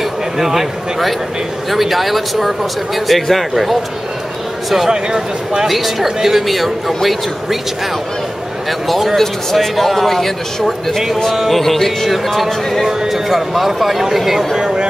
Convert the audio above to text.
Right? You know how many dialects there are across Afghanistan? Exactly. Multiple. So these start giving me a way to reach out at long distances all the way into short distance and get your attention to try to modify your behavior.